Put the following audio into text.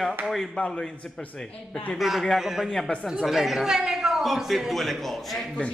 O il ballo in sé per sé? Perché vedo che la compagnia è abbastanza allegra. Tutte e due le cose. Tutte e due le cose.